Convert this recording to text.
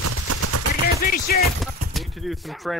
I can't see shit! Need to do some frame.